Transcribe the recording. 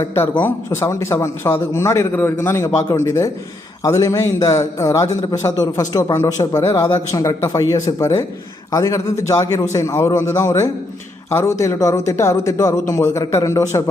கரெக்டாக இருக்கும். So 77. So அதுக்கு முன்னாடி இருக்கிற வரைக்கும் தான் நீங்கள் பார்க்க வேண்டியது. அதுலேயுமே இந்த ராஜேந்திர பிரசாத் ஒரு ஃபஸ்ட்டு ஒரு 12 வருஷம் இருப்பார். ராதாகிருஷ்ணன் கரெக்டாக 5 இயர்ஸ் இருப்பார். அதுக்கடுத்தது ஜாகிர் ஹுசைன், அவர் வந்து தான் ஒரு 67 to 68, 68 to 69 கரெக்டாக 2 வருஷம் இருப்பார்.